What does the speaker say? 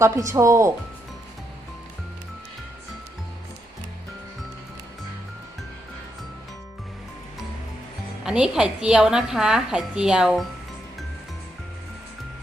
ก็พี่โชค อันนี้ไข่เจียวนะคะ ไข่เจียว